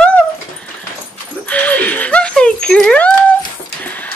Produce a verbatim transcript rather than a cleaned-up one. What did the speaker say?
Hi, girls!